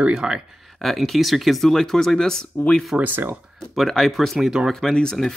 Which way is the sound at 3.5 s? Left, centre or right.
Centre.